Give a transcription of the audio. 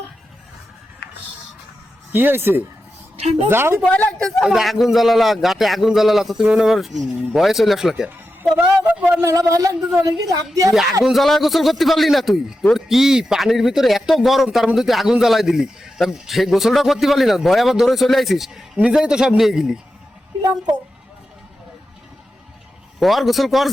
কি হয়েছে? যাও। ভয় লাগতেছে। ওই যে আগুন জ্বালালা, ঘাটে আগুন জ্বালালা, তো তুমি মনে হয় আবার ভয়ে চলে আসলা কে? বাবা, আমার ভয়, মেলা ভয় লাগতেছে, অনেকে লাভ দিয়ে। তুই আগুন জ্বালায় গোসল করতে পারলি না তুই? তোর কি পানির ভিতরে এত গরম, তার মধ্যে তুই আগুন জ্বালায় দিলি, তা সেই গোসলটা করতে পারলি না, ভয়ে আবার দৌড়ে চলে আইছিস, নিজেই তো সব নিয়ে গেলি। দিলাম তো। কর, গোসল কর।